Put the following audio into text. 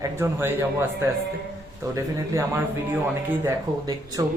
একজন হয়ে যাব আস্তে আস্তে। তো ডেফিনেটলি আমার ভিডিও অনেকেই দেখছো।